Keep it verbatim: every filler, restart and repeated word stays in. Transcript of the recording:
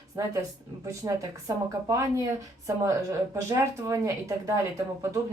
Знаєте, с- почнете самокопання, самопожертвування і так далі, тому подобне.